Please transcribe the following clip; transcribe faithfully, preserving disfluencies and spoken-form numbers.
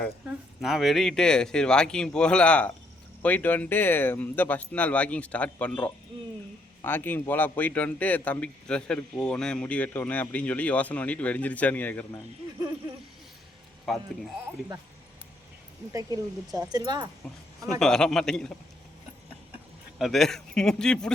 நான் வெளியிட்டு சரி வாக்கிங் போகலாம், போயிட்டு வந்துட்டு இந்த ஃபஸ்ட் நாள் வாக்கிங் ஸ்டார்ட் பண்ணுறோம். வாக்கிங் போகலாம், போயிட்டு வந்துட்டு தம்பிக்கு ட்ரெஸ் எடுக்க போகணும், முடி வெட்டணும் அப்படின்னு சொல்லி யோசனை பண்ணிட்டு வெடிஞ்சிருச்சான்னு கேட்குறேன் நான். பார்த்துக்குங்க இப்படி. முட்டை கீரை வந்துச்சா? சரி வா. வர மாட்டேங்கிறேன். அதே மூஞ்சி பிடிச்சி.